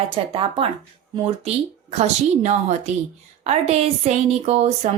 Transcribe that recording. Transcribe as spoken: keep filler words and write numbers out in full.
છતાં પણ મૂર્તિ ખસી ન હતી. અટે સૈનિકો.